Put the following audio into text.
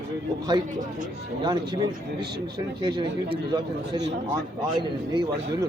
O kayıtlı. Yani kimin, biz şimdi senin TC'ne girdiğimizde zaten senin ailenin neyi var görüyoruz.